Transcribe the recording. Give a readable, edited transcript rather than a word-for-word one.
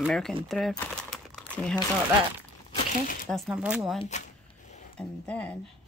American Thrift. See, it has all that. Okay, that's number one. And then